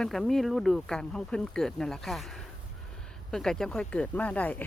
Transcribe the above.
พิ่นก็มีฤดูกาลของเพิ่นเกิดนั่นแหละค่ะ เพิ่นก็จังค่อยเกิดมาได้